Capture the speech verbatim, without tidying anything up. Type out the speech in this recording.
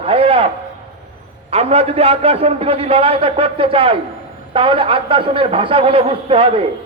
ভাইয়েরা, আমরা যদি আগ্রাসন বিরোধী লড়াইটা করতে চাই, তাহলে আগ্রাসনের ভাষাগুলো বুঝতে হবে।